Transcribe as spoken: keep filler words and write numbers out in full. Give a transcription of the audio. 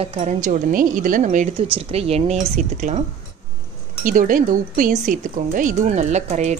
கரைஞ்ச உடனே இதில் நம்ம எடுத்து வச்சுருக்கிற எண்ணெயை சேர்த்துக்கலாம். இதோட இந்த உப்பையும் சேர்த்துக்கோங்க. இதுவும் நல்லா கரைய.